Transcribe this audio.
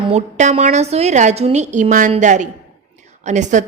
મોટા માણસોએ રાજુની ઈમાનદારી અને.